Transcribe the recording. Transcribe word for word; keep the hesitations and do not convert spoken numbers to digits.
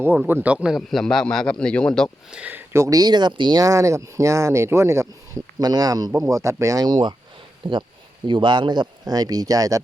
ฝนตกนะครับลำบากมากครับในช่วงฝนตก โชคดีนะครับตีหญ้านะครับหญ้าในสวนนะครับมันงามผมก็ตัดไปให้วัว นะครับอยู่บางนะครับให้ปีใจายตัด